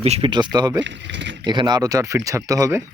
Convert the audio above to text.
20 fit রাস্তা হবে, এখানে আরও 4 ফিট ছাড়তে হবে।